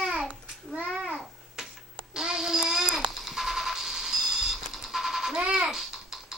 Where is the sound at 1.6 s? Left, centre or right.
Centre.